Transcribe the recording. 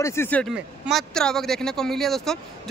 और इसी सेट में मात्र आवक देखने को मिली है दोस्तों।